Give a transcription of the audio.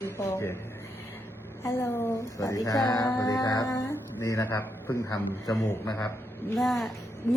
โอเค ฮัลโหล สวัสดีครับ สวัสดีครับ นี่นะครับเพิ่งทำจมูกนะครับ เมื่อ